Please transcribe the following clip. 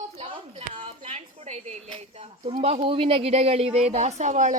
Plants ಕೂಡ ಇದೆ ಇಲ್ಲಿ, ಆಯ್ತಾ? ತುಂಬಾ ಹೂವಿನ ಗಿಡಗಳಿವೆ, ದಾಸವಾಳ.